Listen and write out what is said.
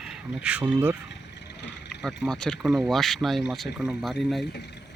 অনেক সুন্দর, বাট মাছের কোনো ওয়াশ নাই, মাছের কোনো বাড়ি নাই।